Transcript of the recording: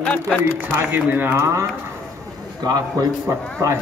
उनकर इच्छा के बिना का कोई पत्ता।